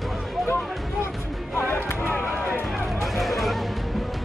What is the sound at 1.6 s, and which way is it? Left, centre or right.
Music, left.